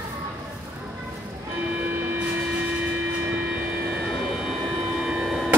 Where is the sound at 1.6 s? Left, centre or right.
Right.